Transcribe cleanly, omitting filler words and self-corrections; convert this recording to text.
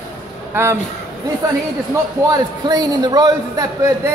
This one here just not quite as clean in the rows as that bird there.